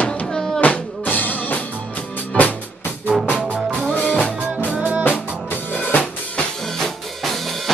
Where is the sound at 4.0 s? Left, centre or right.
Left.